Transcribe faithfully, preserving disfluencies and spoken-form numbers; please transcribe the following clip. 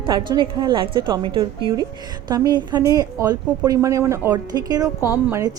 তার জন্য এখানে লাগছে টমেটোর পিউরি। তো আমি এখানে অল্প পরিমাণে, মানে অর্ধেকেরও কম, মানে।